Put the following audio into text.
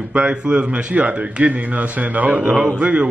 Backflips, man. She out there getting it, you know what I'm saying? The whole video.